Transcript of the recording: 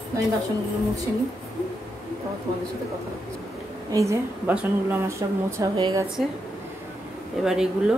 আমি বাসনগুলো মুছে নিই, তারপর তোমাদের সাথে কথা হচ্ছে। এই যে বাসনগুলো আমার সব মোছা হয়ে গেছে। এবার এগুলো।